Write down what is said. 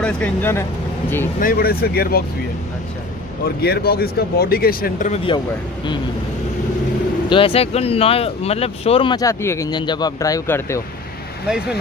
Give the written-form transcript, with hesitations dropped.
बड़ा इसका इंजन है जी, उतना ही बड़ा इसका गियर बॉक्स भी है। अच्छा। और गियर बॉक्स इसका बॉडी के सेंटर में दिया हुआ है। तो ऐसे मतलब शोर मचाती है इंजन जब आप ड्राइव करते हो? नहीं, इसमें।